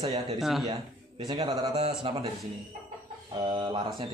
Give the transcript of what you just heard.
Saya dari sini ya. Biasanya kan rata-rata senapan dari sini. Larasnya.